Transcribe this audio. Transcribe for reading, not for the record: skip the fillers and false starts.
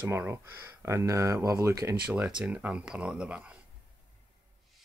Tomorrow, and we'll have a look at insulating and paneling the van.